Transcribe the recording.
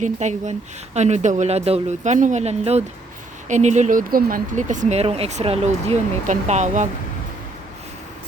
In Taiwan, ano daw, wala daw load. Paano walang load? Eh, niloload ko monthly, tas merong extra load yun, may pantawag.